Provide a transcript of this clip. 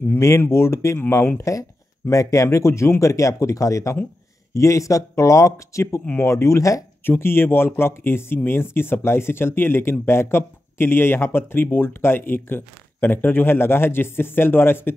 Main board पे mount है। मैं कैमरे को जूम करके आपको दिखा देता हूँ। ये इसका clock chip module है। चूँकि ये wall clock AC mains की सप्लाई से चलती है, लेकिन बैकअप के लिए यहाँ पर 3 बोल्ट का एक कनेक्टर जो है लगा है, जिससे सेल द्वारा इस पर।